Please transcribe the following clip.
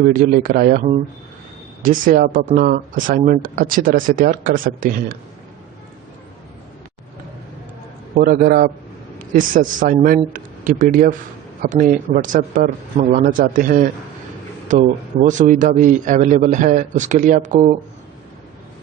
Video लेकर आया हूं, जिससे आप अपना असाइनमेंट अच्छी तरह से तैयार कर सकते हैं। और अगर आप इस असाइनमेंट की पीडीएफ अपने व्हाट्सएप पर मंगवाना चाहते हैं तो वो सुविधा भी अवेलेबल है। उसके लिए आपको।